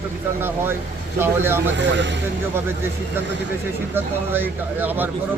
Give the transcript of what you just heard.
বিচার না হয় তাহলে আমাদের কেন্দ্রীয়ভাবে যে সিদ্ধান্ত দিবে সেই সিদ্ধান্ত অনুযায়ী আবার।